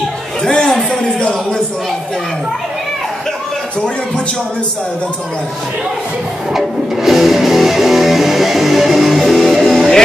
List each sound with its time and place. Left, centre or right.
0.4 s a man's voice: centre
6.5 s music: centre